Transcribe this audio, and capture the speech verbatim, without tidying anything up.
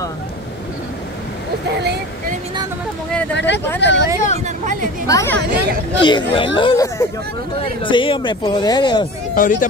Usted le eliminándome a las mujeres de Facebook, Anthony, va a eliminar mal. Vaya, Sí, hombre, por joder. Ahorita.